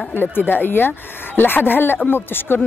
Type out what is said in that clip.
الابتدائية. لحد هلا أمه بتشكرنا.